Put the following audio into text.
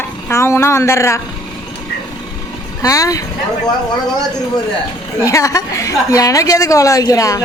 நான் உனா வந்துடுறா. ஆ, எனக்கு எதுக்கு ஓலை வைக்கிறா?